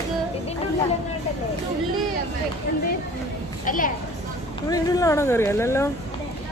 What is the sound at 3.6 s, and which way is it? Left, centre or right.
Speech, left.